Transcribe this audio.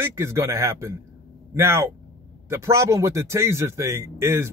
Think is going to happen. Now, the problem with the taser thing is